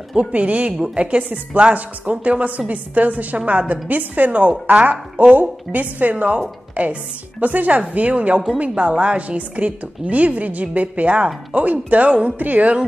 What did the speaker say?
O perigo é que esses plásticos contêm uma substância chamada bisfenol A ou bisfenol S. Você já viu em alguma embalagem escrito livre de BPA? Ou então um triângulo